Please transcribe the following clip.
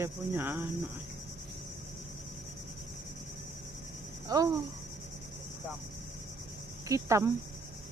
Dia punya anu. Oh. Kitam. Kitam.